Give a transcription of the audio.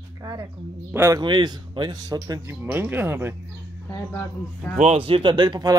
Para com isso. Para com isso. Olha só tanto de manga, rapaz. Tá bagunçado. Vozinha tá doida pra falar.